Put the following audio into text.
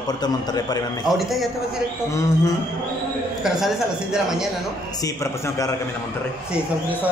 Aeropuerto de Monterrey para irme a México. Ahorita ya te vas directo. Pero sales a las 6 de la mañana, ¿no? Sí, pero pues tengo que agarrar camino a Monterrey. Sí, son 3 horas.